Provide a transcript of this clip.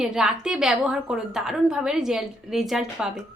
রাতে ব্যবহার করো, দারুণভাবে রেজাল্ট পাবে।